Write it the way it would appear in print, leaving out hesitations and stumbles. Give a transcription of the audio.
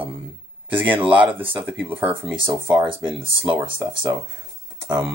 Because again, a lot of the stuff that people have heard from me so far has been the slower stuff. So